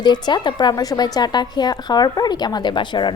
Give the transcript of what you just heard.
চা। তারপর আমরা সবাই চাটা খাওয়ার পর আর কি আমাদের বাসায় রওনা।